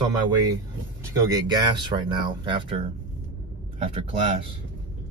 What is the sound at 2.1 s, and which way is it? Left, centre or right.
Speech, centre.